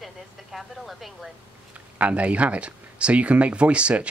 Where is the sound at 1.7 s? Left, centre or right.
Right.